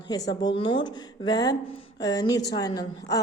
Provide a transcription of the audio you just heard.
Hesab olunur və Nil çayının.